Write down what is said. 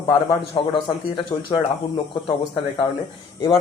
বারবার ঝগড়া অশান্তি যেটা চলছিল রাহুর নক্ষত্র অবস্থানের কারণে, এবার।